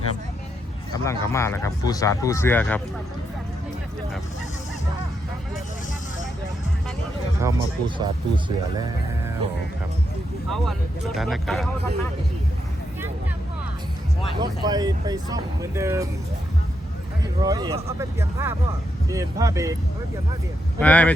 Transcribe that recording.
ครับ กำลังเข้ามาแล้วครับ ผู้สาดผู้เสื้อครับ ครับ เข้ามาปูสาดปูเสือแล้วครับ สถานการณ์ รถไฟไปซ่อมเหมือนเดิม ที่ร้อยเอ็ด เอาไปเปลี่ยนผ้าพ่อ เปลี่ยนผ้าเบรก เอาไปเปลี่ยนผ้าเบรก ไม่ไม่